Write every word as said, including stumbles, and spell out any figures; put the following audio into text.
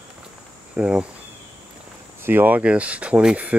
So, it's the August twenty-fifth.